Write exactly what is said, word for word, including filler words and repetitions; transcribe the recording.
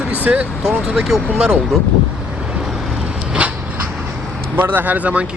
İse Toronto'daki okullar oldu. Bu arada her zamanki.